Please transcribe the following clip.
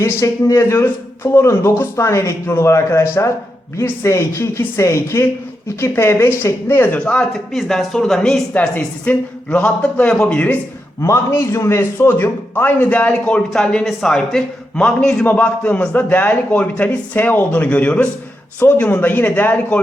1 şeklinde yazıyoruz. Florun 9 tane elektronu var arkadaşlar. 1s2, 2s2, 2p5 şeklinde yazıyoruz. Artık bizden soruda ne isterse istesin rahatlıkla yapabiliriz. Magnezyum ve sodyum aynı değerlik orbitallerine sahiptir. Magnezyuma baktığımızda değerlik orbitali S olduğunu görüyoruz. Sodyumun da yine değerlik